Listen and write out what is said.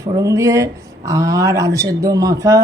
ফোড়ন দিয়ে, আর আলু সেদ্ধ মাখা।